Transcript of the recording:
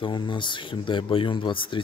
Это у нас Hyundai Bayon 23.